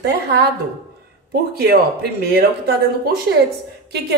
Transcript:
Tá errado. Porque, ó, primeiro é o que tá dentro do colchetes. O que que